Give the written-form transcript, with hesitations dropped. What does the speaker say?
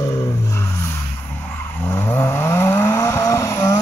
(no speech)